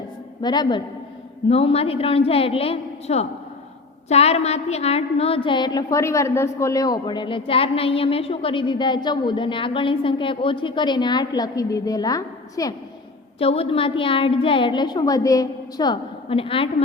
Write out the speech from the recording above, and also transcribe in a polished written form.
બરાબર? 9માંથી 3 જાય એટલે 6. 4માંથી 8 ન જાય એટલે ફરીવાર દસકો લેવો પડે. એટલે 4ના અહીંયા મેં શું કરી દીધા? 14, અને આગળની સંખ્યા એક ઓછી કરીને 8 લખી દીધેલા છે. 14માંથી 8 જાય એટલે શું વધે? 6. અને 8.